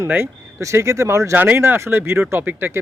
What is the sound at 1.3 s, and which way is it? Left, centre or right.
A man's voice, right.